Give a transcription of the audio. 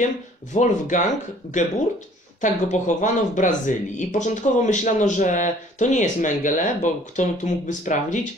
Wolfgang Geburt, tak go pochowano w Brazylii. I początkowo myślano, że to nie jest Mengele, bo kto tu mógłby sprawdzić.